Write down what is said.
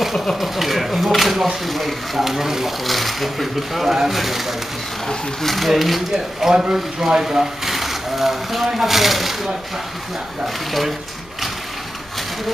Yeah. You've also lost your wing. This is good drawing. Oh, I broke the driver. Can I have a slight practice now? No. Sorry.